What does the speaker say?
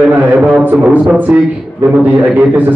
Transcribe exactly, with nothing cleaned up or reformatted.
Trainer Herr Eberhard zum Auswärtssieg. Wenn man die Ergebnisse